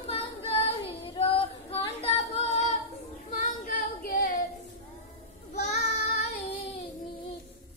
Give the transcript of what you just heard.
मंगौ hero Honda बो मंगौ गे।